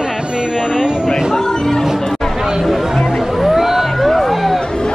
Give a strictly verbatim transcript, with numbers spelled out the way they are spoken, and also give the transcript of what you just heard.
Happy about it.